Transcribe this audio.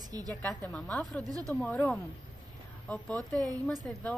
Ισχύει για κάθε μαμά, φροντίζω το μωρό μου. Οπότε είμαστε εδώ.